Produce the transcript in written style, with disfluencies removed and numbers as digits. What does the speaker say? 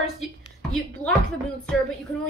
You block the monster, but you can only